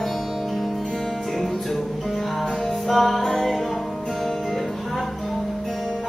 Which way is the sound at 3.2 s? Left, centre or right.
Centre.